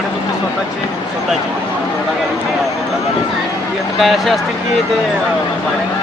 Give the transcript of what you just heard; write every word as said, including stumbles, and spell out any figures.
तुमचे स्वतःचे? स्वतःचे. घोडागाडी. ती आता काय असे असतील की ते अं, भाड्याने?